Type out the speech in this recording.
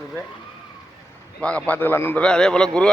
வாங்க பார்த்துக்கலாம் நண்பர்களே. அதே போல் குரு.